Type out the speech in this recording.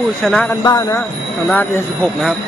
ชนะกันบ้างนะทางด้าน A16 นะครับ